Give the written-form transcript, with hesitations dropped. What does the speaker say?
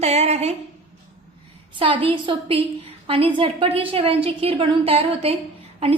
तयार आहे. साधी, सोपी आणि झटपट ही शेवयांची खीर बनवून तयार होते आणि.